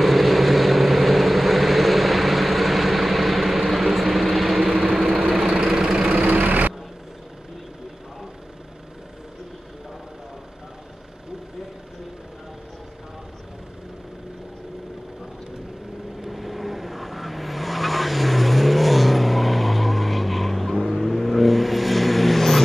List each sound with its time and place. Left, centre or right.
0.0 s vehicle: centre
5.7 s engine: centre
6.2 s vehicle: right
16.2 s vehicle: centre